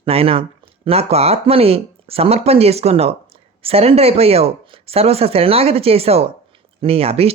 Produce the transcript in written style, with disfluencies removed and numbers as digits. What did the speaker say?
నాయనా, నాకు ఆత్మని సమర్పణ చేసుకున్నావు, సరెండర్ అయిపోయావు, సర్వస్వ శరణాగతి చేసావు. నీ అభీష్ట.